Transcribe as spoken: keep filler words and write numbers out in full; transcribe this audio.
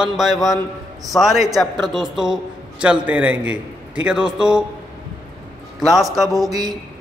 One by one सारे chapter दोस्तों चलते रहेंगे। ठीक है दोस्तों, क्लास कब होगी?